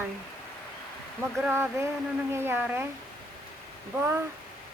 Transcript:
Magrabe, ano nangyayari? Ba?